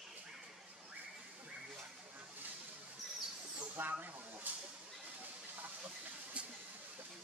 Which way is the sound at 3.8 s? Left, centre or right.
Right.